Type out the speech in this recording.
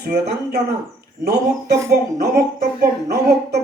শ্রূয়তাং জনা, ন ভক্তব্যম ন ভক্তব্যম ন ভক্তব্যম।